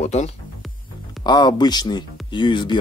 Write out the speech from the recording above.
Вот он. А обычный USB.